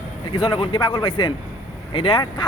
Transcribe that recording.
কি জনগণ কি পাগল পাইছেন? এটা?